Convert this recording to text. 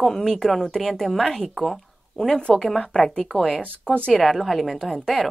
micronutriente mágico, un enfoque más práctico es considerar los alimentos enteros.